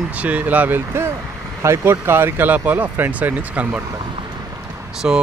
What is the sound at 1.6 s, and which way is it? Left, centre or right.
Speech, right.